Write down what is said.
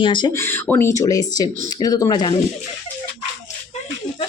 আসে, ও নিয়ে চলে এসছে, এটা তো তোমরা জানোই।